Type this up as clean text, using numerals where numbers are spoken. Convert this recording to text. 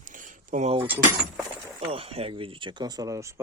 Pomału tu. O, jak widzicie, konsola już spadła.